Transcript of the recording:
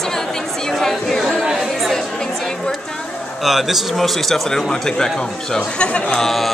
Some of the things that you have here, are these the things that you've worked on? This is mostly stuff that I don't want to take back home. So.